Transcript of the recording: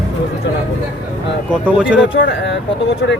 সূচনা হলো। কত বছরের? কত বছরে?